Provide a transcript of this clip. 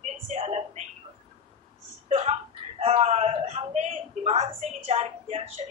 दिल से अलग नहीं होता। तो हमने दिमाग से विचार किया, शरीर।